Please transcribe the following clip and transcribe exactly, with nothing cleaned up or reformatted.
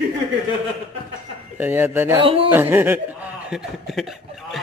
Ternyata niya.